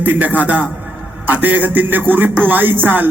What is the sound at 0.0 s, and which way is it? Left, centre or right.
A man's voice, right.